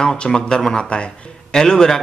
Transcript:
और चमकदार बनाता है। एलोवेरा।